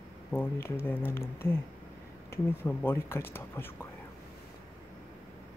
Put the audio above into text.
머리를 내놨는데 좀 있으면 머리까지 덮어줄 거예요.